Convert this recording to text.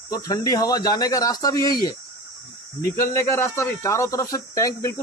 तो ठंडी हवा जाने का रास्ता भी यही है, निकलने का रास्ता भी, चारों तरफ से टैंक बिल्कुल।